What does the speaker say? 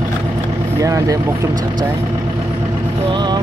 미안한데 목 좀 잡자.